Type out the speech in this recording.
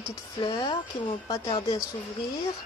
Petites fleurs qui vont pas tarder à s'ouvrir.